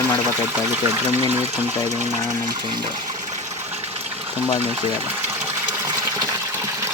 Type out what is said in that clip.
ಮಾಡಬೇಕಾಯ್ತು. ಅದಕ್ಕೆ ಡ್ರಮ್ಗೆ ನೀರು ತುಂಬ್ತಾ ಇದ್ದೀನಿ ನಾನು, ನಮ್ಮ ಫ್ರೆಂಡು. ತುಂಬ ಸಿಗಲ್ಲ.